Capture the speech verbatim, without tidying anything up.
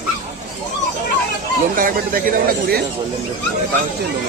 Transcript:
লোমটা একবার একটু দেখিয়ে দেবো না ঘুরিয়ে। এটা হচ্ছে লোম।